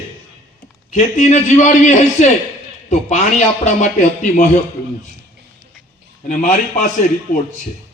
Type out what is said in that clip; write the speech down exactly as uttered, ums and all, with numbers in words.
ખેતીને જીવાડવી હશે તો પાણી આપણા માટે અતિ મહત્વનું છે. અને મારી પાસે રિપોર્ટ છે.